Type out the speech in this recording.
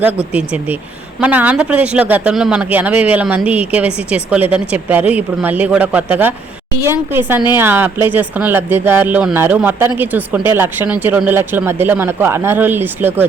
గుర్తించింది. మన ఆంధ్రప్రదేశ్లో గతంలో మనకి 80,000 మంది ఈకేవైసీ చేసుకోలేదని చెప్పారు. ఇప్పుడు మళ్ళీ కూడా కొత్తగా పిఎం కిసాన్ని అప్లై చేసుకున్న లబ్ధిదారులు ఉన్నారు. మొత్తానికి చూసుకుంటే 1,00,000 నుంచి 2 లక్షల మధ్యలో మనకు అనర్హుల లిస్టులోకి.